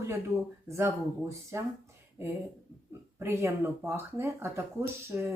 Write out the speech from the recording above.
Догляду за волоссям, приємно пахне, а також